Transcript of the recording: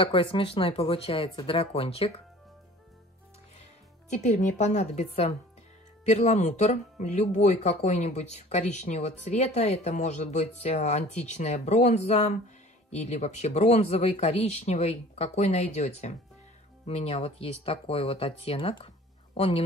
Такой смешной получается дракончик. Теперь мне понадобится перламутр, любой какой-нибудь коричневого цвета. Это может быть античная бронза или вообще бронзовый, коричневый, какой найдете. У меня вот есть такой вот оттенок. Он